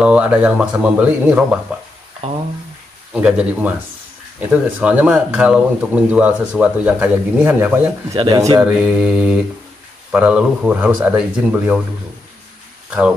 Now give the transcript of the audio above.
Kalau ada yang maksa membeli, ini robah, Pak. Oh. Nggak jadi emas. Itu soalnya mah kalau untuk menjual sesuatu yang kayak ginian ya Pak ya, yang dari para leluhur harus ada izin beliau dulu. Kalau